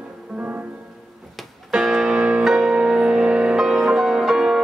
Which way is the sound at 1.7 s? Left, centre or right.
Centre.